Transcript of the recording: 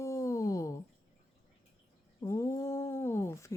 오,